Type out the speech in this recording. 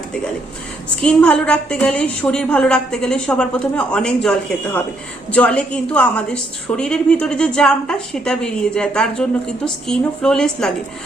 গেলে, স্কিন ভালো রাখতে গেলে, শরীর ভালো রাখতে গেলে সবার প্রথমে অনেক জল খেতে হবে। জলে কিন্তু আমাদের শরীরের ভিতরে যে জামটা সেটা বেরিয়ে যায়, তার জন্য কিন্তু স্কিনও ফ্লোলেস লাগে।